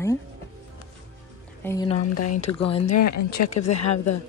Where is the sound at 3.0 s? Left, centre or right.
Left.